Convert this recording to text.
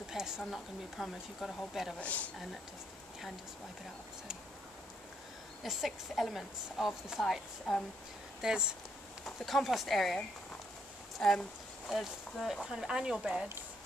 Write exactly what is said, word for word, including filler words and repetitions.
The pests are not going to be a problem if you've got a whole bed of it, and it just can just wipe it out. So there's six elements of the site. Um, there's the compost area, um, there's the kind of annual beds.